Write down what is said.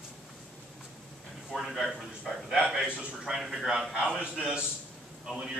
And the coordinate vector with respect to that basis, we're trying to figure out how is this a linear